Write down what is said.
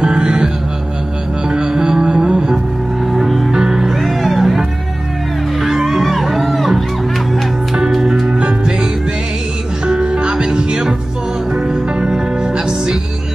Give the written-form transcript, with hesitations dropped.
Baby, I've been here before. I've seen.